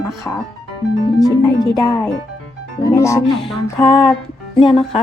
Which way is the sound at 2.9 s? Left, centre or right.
Centre.